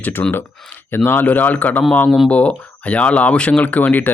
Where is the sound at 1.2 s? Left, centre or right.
Left.